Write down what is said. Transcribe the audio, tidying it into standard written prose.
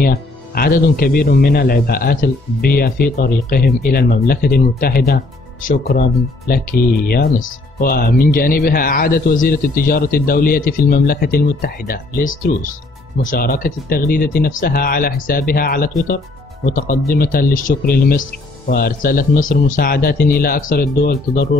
عدد كبير من العباءات الطبية في طريقهم إلى المملكة المتحدة. شكرا لك يا مصر. ومن جانبها أعادت وزيرة التجارة الدولية في المملكة المتحدة ليز تروس مشاركة التغريدة نفسها على حسابها على تويتر متقدمة للشكر لمصر. وأرسلت مصر مساعدات إلى أكثر الدول تضررا.